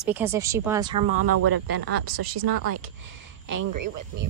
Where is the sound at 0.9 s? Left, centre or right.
Right.